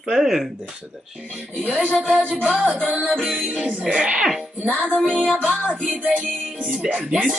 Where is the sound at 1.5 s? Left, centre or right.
Centre.